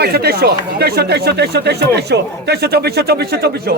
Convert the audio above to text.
2300, 2300, 2300, 2300, 2300, 2300, 2400, 2400, 2400।